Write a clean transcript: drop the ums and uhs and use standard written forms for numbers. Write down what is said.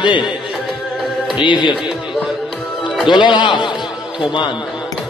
River. دلار 7 تومن.